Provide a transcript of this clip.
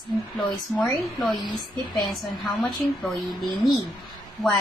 Employs more employees depends on how much employee they need.